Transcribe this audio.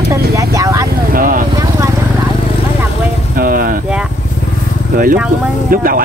Tin dạ chào anh rồi nhắn qua nhắn lại rồi mới làm quen. Dạ. Rồi lúc đầu.